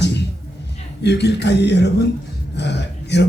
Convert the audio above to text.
6일까지 여러분.